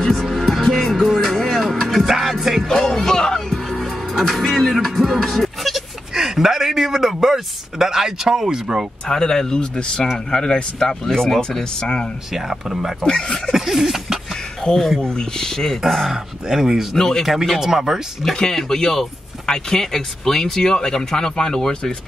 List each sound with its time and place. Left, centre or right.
0.0 s music: centre
2.0 s music: centre
2.7 s music: centre
9.0 s speech: centre
12.3 s speech: centre
13.0 s speech: centre
13.5 s a sound: centre
14.6 s speech: centre
15.8 s speech: centre
16.4 s speech: centre
16.9 s speech: centre
17.6 s speech: centre
18.3 s speech: centre